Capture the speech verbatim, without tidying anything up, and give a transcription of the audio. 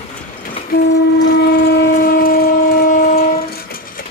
(no speech)